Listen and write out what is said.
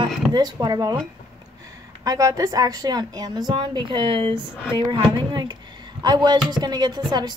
This water bottle. I got this actually on Amazon because they were having, like, I was just going to get this at a